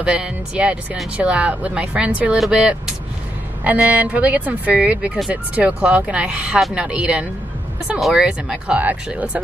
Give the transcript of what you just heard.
And yeah, just gonna chill out with my friends for a little bit and then probably get some food because it's 2 o'clock and I have not eaten. There's some Oreos in my car actually. Let's have